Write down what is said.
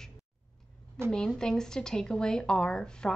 The main things to take away are